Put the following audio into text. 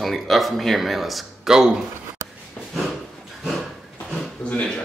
Only up from here, man. Let's go. Who's an intro?